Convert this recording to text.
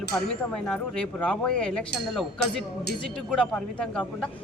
పరిమితమైనారు. రేపు రాబోయే ఎలక్షన్లలో ఒక్క డిజిట్ కూడా పరిమితం కాకుండా.